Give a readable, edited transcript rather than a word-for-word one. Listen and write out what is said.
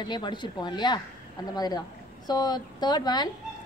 படிச்சிருப்போம் இல்லையா, அந்த மாதிரி தான். So third one.